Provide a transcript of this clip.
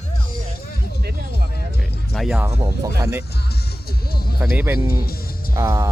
นายยาวครับผมสองคันนี้ คันนี้เป็น